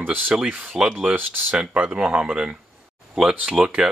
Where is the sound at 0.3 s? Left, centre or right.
Centre.